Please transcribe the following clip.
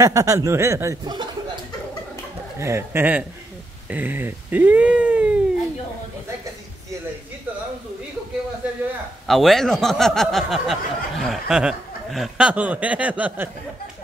No era. O sea que si el Leicito da un su hijo, ¿qué voy a hacer yo ya? Abuelo. Abuelo.